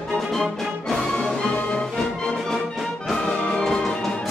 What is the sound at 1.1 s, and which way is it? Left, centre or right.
Music, centre.